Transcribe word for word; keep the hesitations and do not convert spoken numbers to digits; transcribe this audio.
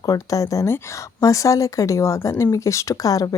ಕೊಡ್ತಾ ಇದ್ದೇನೆ. ಮಸಾಲೆ ಕಡಿಯುವಾಗ ನಿಮಗೆ ಎಷ್ಟು ಖಾರ.